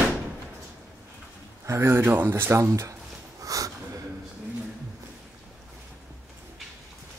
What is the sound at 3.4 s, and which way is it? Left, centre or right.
Snort, right.